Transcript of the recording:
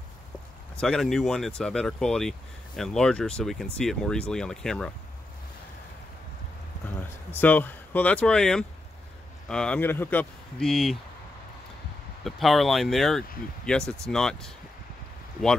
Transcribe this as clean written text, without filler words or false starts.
So I got a new one. It's better quality and larger, so we can see it more easily on the camera. So, well, that's where I am. I'm gonna hook up the power line there. Yes, it's not water.